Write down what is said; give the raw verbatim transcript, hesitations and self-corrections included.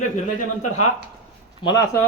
फिरल्याच्या नंतर हा मला असं.